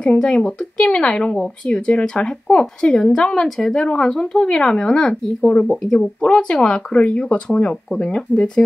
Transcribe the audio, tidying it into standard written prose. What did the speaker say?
굉장히 뭐 뜯김이나 이런 거 없이 유지를 잘 했고 사실 연장만 제대로 한 손톱이라면은 이거를 뭐 이게 뭐 부러지거나 그럴 이유가 전혀 없거든요. 근데 지금